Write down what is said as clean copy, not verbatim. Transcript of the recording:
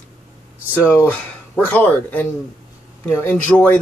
So work hard and, you know, enjoy.